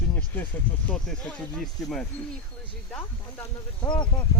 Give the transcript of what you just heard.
Ніж 1100-1200 метрів. Сніг лежить, да? Там на вершині. Так.